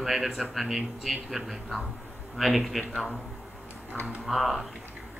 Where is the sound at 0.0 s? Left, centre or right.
Centre.